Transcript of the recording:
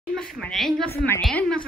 ما في مانع، ما في مانع، ما في.